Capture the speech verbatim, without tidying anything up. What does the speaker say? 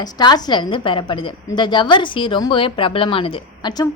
ஸ்டார்ச்ல இருந்து பெறப்படுது. இந்த ஜவ்வரிசி ரொம்பவே பிரபலமானது மற்றும்.